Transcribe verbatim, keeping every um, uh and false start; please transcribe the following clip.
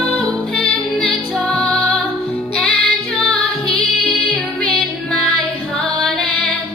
Open the door and you're here in my heart, and